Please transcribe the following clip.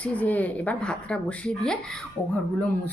যে এবার ভাতটা বসিয়ে দিয়ে ও ঘরগুলো মুছবো।